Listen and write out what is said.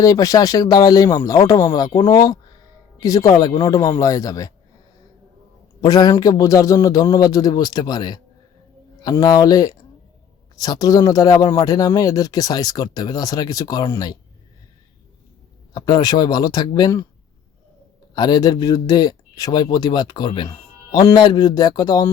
এই পাশে আসে দাঁড়ালেই মামলা, অটো মামলা, কোনো কিছু করা লাগবে না, অটো মামলা হয়ে যাবে। প্রশাসনকে বোঝার জন্য ধন্যবাদ যদি বুঝতে পারে, আর না হলে ছাত্র জনতারা আবার মাঠে নামে এদেরকে সাইজ করতে হবে, তাছাড়া কিছু করার নাই। আপনারা সবাই ভালো থাকবেন, আর এদের বিরুদ্ধে সবাই প্রতিবাদ করবেন, অন্যায়ের বিরুদ্ধে, এক কথা।